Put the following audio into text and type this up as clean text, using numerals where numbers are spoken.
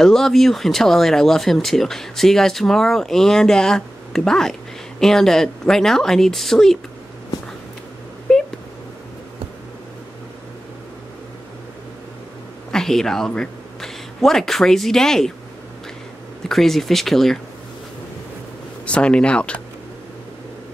I love you, and tell Elliot I love him too. See you guys tomorrow, and goodbye. And right now, I need to sleep. Beep. I hate Oliver. What a crazy day. The Crazy Fish Killer. Signing out.